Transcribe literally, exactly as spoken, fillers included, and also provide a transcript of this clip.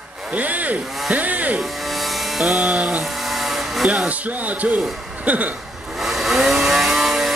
Hey, hey! Uh, yeah, straw too.